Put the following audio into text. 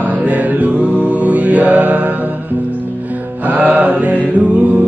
Haleluya, haleluya.